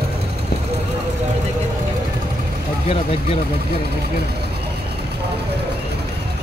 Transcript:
దగ్గర దగ్గర దగ్గర దగ్గర.